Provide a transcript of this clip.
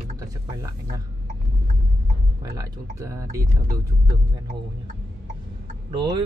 Chúng ta sẽ quay lại nha. Quay lại chúng ta đi theo đường trục đường ven hồ nha. Đối.